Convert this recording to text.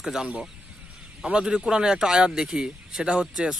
জানবো। আমরা যদি কোরআনে একটা আয়াত দেখি, সেটা হচ্ছে।